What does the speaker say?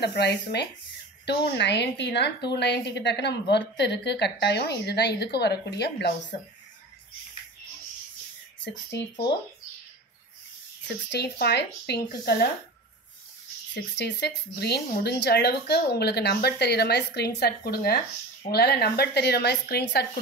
இந்த ப்ரைஸுமே 290 தான். 290க்கு தக்க நம்ம ஒர்த் இருக்குது கட்டாயம். இதுதான் இதுக்கு வரக்கூடிய blouse. 64, 65 pink colour, 66 green. முடிஞ்ச அளவுக்கு உங்களுக்கு நம்பர் தெரிகிற மாதிரி ஸ்க்ரீன்ஷாட் கொடுங்க. உங்களால் நம்பர் தெரிகிற மாதிரி ஸ்க்ரீன்ஷாட்.